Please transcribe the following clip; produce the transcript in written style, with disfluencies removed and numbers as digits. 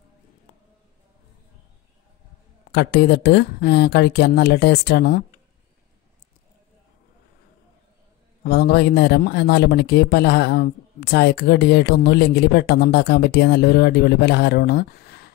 Cut ചെയ്തിട്ട് കഴിക്കാൻ നല്ല ടേസ്റ്റാണ്. അപ്പോൾ നമുക്ക് വൈകുന്നേരം 4 മണിക്ക് ചായക്ക് കടിയായിട്ടൊന്നുമില്ലെങ്കിൽ പെട്ടെന്ന് ഉണ്ടാക്കാൻ പറ്റിയ നല്ലൊരു അടിപൊളി പലഹാരമാണ്.